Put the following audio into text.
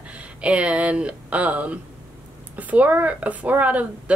And four out of the